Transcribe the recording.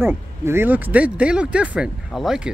They look different. I like it.